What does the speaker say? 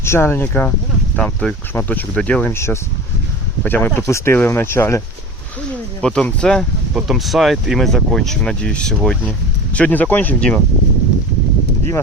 Начальника. Там той шматочок доделаем сейчас. Хоча ми пропустили в начале. Потім це, потім сайт, і ми закончимо, надіюсь, сьогодні. Сьогодні закончимо, Діма? Діма.